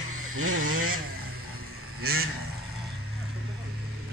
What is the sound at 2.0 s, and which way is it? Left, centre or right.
Goose, right.